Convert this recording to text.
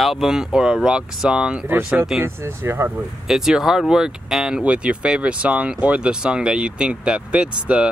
Album or a rock song or something. It showcases your hard work. It's your hard work, and with your favorite song or the song that you think that fits the